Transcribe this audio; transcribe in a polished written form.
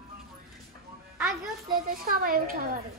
আগে উঠলে তো সবাই উঠা পারে।